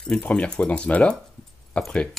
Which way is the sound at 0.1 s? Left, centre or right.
Centre.